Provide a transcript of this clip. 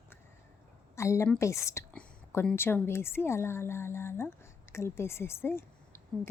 అల్లం పేస్ట్ కొంచెం వేసి అలా అలా అలా అలా కలిపేసేస్తే ఇంకా.